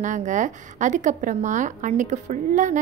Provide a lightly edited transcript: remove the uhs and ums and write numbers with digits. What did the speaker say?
அதுக்கப்புறமா அன்னைக்கு ஃபுல்லாக.